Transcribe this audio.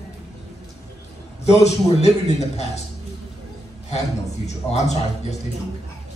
Those who are living in the past have no future. Oh, I'm sorry. Yes, they do.